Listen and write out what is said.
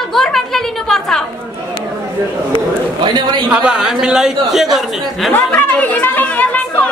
गभर्नमेन्टले लिनुपर्छ। अब हामीलाई के गर्ने? हिमालयन एयरलाइन्सको।